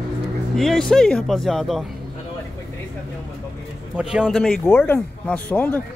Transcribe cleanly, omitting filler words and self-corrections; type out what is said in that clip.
E é isso aí, rapaziada, ó. Motinha anda meio gorda na sonda.